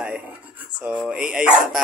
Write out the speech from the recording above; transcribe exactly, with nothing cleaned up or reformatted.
So, A I lang tayo.